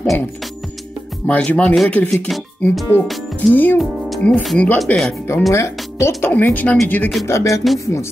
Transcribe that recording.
Ponta, mas de maneira que ele fique um pouquinho no fundo aberto. Então não é totalmente na medida que ele está aberto no fundo.